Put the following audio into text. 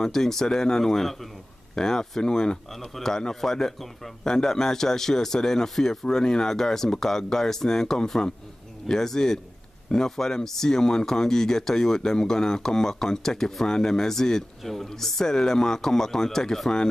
Think so they don't know. They have to know. Cause enough of them. And that match I sure so they no fear for running in a garrison because garrison ain't come from. You see it? Enough of them same one can get a youth them gonna come back and take it from them, you see it? Sell them and come back and take it from.